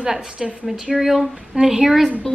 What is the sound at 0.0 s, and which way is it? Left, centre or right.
A woman's voice, centre.